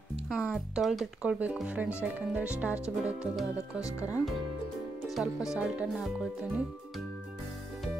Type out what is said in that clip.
ತೊಳೆದಿಟ್ಕೊಳ್ಬೇಕು friends, ಯಾಕಂದರೆ starch ಬಿಡುತ್ತದು, ಅದಕ್ಕೋಸ್ಕರ ಸ್ವಲ್ಪ ಸಾಲ್ಟನ್ನು ಹಾಕ್ಕೊಳ್ತೀನಿ.